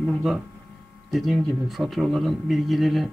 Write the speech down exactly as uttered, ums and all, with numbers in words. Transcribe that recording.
Burada dediğim gibi faturaların bilgileri.